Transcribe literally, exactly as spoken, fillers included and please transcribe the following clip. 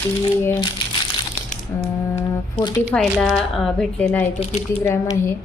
ती फोर्टी फायला भेटलेला आहे. तो किती ग्रॅम आहे?